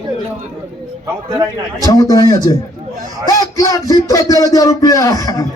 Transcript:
76 અહીંયા છે. 1,77,000 રૂપિયા.